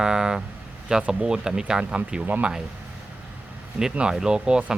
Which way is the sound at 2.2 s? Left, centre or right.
Right.